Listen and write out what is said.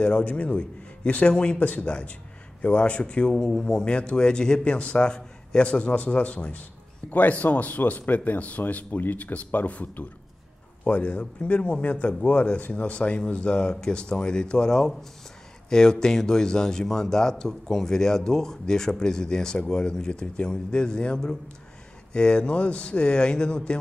Federal diminui. Isso é ruim para a cidade. Eu acho que o momento é de repensar essas nossas ações. E quais são as suas pretensões políticas para o futuro? Olha, no primeiro momento agora, se nós saímos da questão eleitoral, eu tenho 2 anos de mandato como vereador, deixo a presidência agora no dia 31 de dezembro. Nós ainda não temos